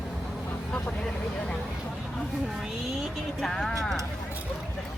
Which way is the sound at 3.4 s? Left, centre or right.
Centre.